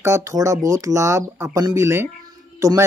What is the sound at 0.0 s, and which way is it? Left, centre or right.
Speech, right.